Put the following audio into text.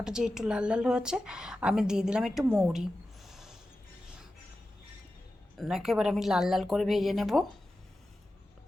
যে একটু লাল লাল হয়েছে, আমি দিয়ে দিলাম একটু মৌরি। একেবারে আমি লাল লাল করে ভেজে নেব।